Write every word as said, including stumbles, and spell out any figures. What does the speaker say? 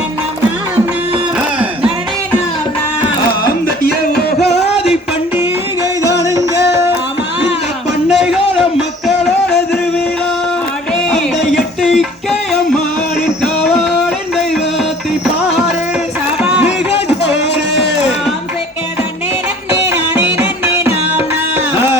நாம் நாம் நாம். ஆ. நரணே நாம் நாம். அந்த உகாதி பண்டிகை தானுங்க. ஆமா. இந்த பண்ணைகால மக்களோட திருவிழா. அடே. அந்த எட்டிக்கை அம்மாளின் காவாலின் தெய்வத்தை பாரு. சபா. மிக ஜோரு. ஆம் செய்ய தன்னே நன்னே நானே நன்னே நாம் நாம். ஆ.